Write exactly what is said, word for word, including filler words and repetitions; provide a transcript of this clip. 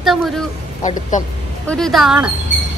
ഒരു അടുത്തം ഒരു ഇതാണ്.